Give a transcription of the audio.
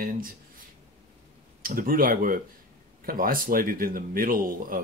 And the Bruti were kind of isolated in the middle